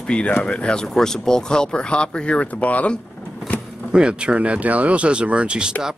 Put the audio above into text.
Speed of it. It has, of course, a bulk hopper here at the bottom. I'm going to turn that down. It also has emergency stop.